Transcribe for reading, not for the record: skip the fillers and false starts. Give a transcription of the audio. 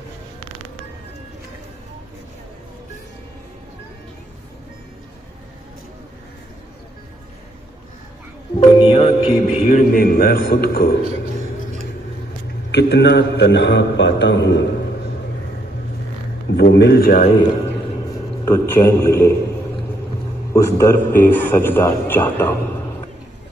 दुनिया की भीड़ में मैं खुद को कितना तन्हा पाता हूँ, वो मिल जाए तो चैन मिले, उस दर पे सजदा चाहता हूँ।